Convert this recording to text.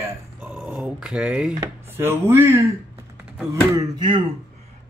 Okay. So we are going to do.